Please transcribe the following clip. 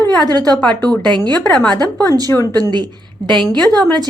వ్యాధులతో పాటు డెంగ్యూ ప్రమాదం పొంచి ఉంటుంది. డెంగ్యూ దోమల.